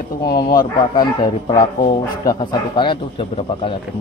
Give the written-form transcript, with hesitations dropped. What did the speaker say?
Itu merupakan dari pelaku sudah satu kali atau sudah berapa kali?